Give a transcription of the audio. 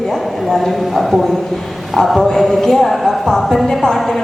എല്ലാവരും പോയി. അപ്പോൾ എനിക്ക് പാപ്പന്റെ പാട്ടുകൾ.